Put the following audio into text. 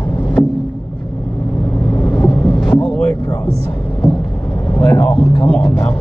All the way across. Well, come on now.